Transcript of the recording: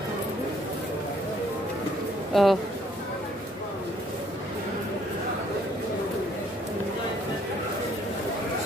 آه.